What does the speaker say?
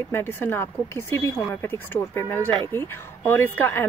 Medicine आपको किसी भी होम्योपैथिक स्टोर पे मिल जाएगी और इसका।